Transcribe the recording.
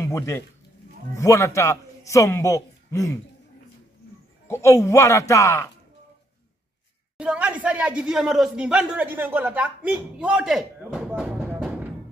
Mbude wonata sombo mum. Ko o warata. Hiɗon anndi sariyaaji Vieux Maros ɗin, banduɗo ɗi men gollata. Mi hoote.